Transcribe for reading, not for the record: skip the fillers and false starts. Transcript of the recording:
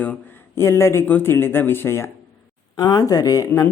ಎಲ್ಲರಿಗೂ ತಿಳಿದ ವಿಷಯ. ಆದರೆ.